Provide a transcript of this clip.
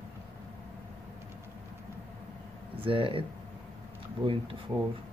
زائد 0.4.